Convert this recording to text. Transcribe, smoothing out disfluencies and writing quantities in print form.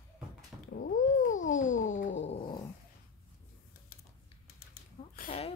Ooh. Okay,